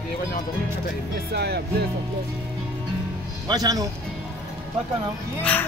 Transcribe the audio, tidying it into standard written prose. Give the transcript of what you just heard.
Yeah, when you Yes, I bless, bless. Watch out now. Back now. Yeah.